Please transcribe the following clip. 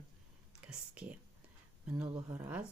казки. Минулого разу.